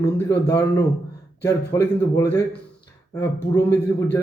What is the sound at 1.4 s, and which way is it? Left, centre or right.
Speech, centre.